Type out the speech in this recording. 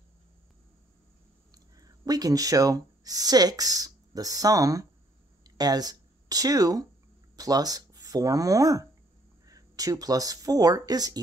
We can show 6, the sum, as 2 plus 4 more. 2 plus 4 is